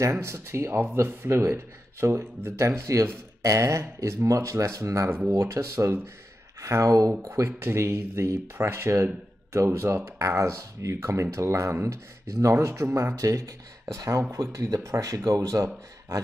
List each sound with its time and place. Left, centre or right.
0.1 s speech: right
7.2 s speech: right
10.1 s speech: right